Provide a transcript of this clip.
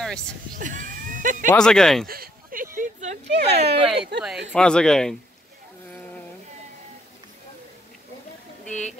Once again. It's okay. Wait, wait, wait. Once again. The